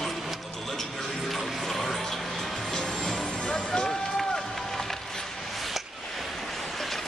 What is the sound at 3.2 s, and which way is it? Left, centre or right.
Run, centre.